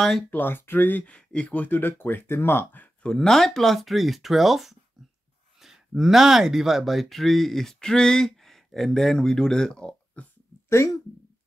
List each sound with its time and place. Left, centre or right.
0.3 s speech: left
3.1 s speech: centre
10.7 s speech: left